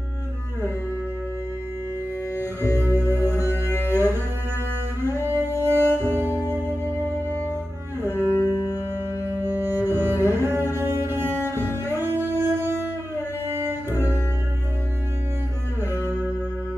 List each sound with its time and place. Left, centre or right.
2.3 s music: left
2.8 s music: right
3.9 s cello: right
5.2 s music: right
8.3 s music: left
8.5 s music: left
9.8 s cello: right
11.5 s music: right
15.8 s music: right